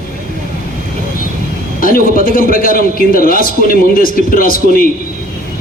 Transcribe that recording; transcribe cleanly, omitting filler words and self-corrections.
అని ఒక పథకం ప్రకారం కింద రాసుకొని, ముందే స్క్రిప్ట్ రాసుకొని.